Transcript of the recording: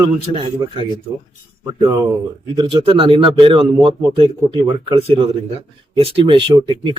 ಮುಂಚೆನೆ ಆಗಬೇಕಾಗಿತ್ತು. ಬಟ್ ಇದ್ರ ಜೊತೆ ನಾನು ಇನ್ನ ಬೇರೆ ಒಂದು 30-35 ಕೋಟಿ ವರ್ಕ್ ಕಳಿಸಿರೋದ್ರಿಂದ ಎಸ್ಟಿಮೇಷನ್, ಟೆಕ್ನಿಕಲ್.